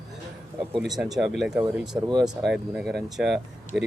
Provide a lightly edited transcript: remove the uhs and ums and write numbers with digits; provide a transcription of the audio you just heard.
पोलिसांच्या अभिलेखावरील सर्व सराईत गुन्हेगारांच्या.